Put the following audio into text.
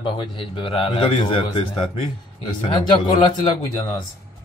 Hogy egyből rá lehet Mint a linzer dolgozni. Tésztát, mi? Így, hát gyakorlatilag ugyanaz.